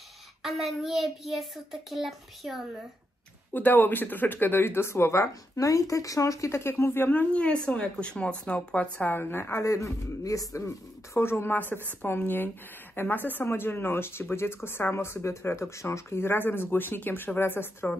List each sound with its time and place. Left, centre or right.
0.4 s a child's voice: centre
3.5 s speech: left
6.6 s speech: left
7.1 s speech: left
11.1 s speech: left